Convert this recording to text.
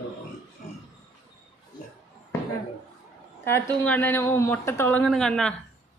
കാത്തും കണ്ണനും. ഓ, മുട്ട തുളങ്ങണ് കണ്ണാ.